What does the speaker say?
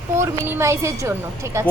পোর মিনিমাইজের জন্য, ঠিক আছে।